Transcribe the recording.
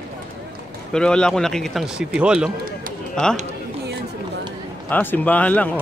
Pero wala akong nakikitang City Hall, oh. Ha? Hindi yan, simbahan. Ah, simbahan lang. Oh.